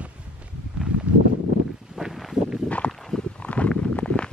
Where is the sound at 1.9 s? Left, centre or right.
Centre.